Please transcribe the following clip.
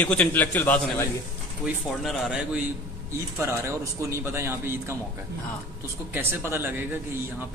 कुछ इंटेलेक्चुअल बात होने वाली है। कोई फॉरेनर आ रहा है, कोई ईद पर आ रहा है और उसको नहीं पता यहाँ पे ईद का मौका है, तो उसको कैसे पता लगेगा कि यहाँ पे?